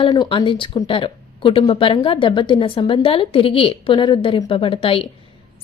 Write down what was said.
అందించుకుంటారు. కుటుంబ పరంగా దెబ్బతిన్న సంబంధాలు తిరిగి పునరుద్ధరింపబడతాయి.